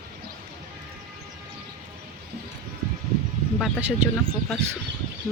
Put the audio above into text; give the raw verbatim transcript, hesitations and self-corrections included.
বাতাসের জন্য ফোকাস।